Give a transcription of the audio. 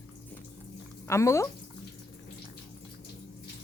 안 먹어?